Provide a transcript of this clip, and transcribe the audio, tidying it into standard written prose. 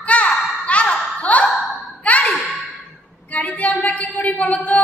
কার, কার অর্থ গাড়ি। গাড়িতে আমরা কি করি বলতো?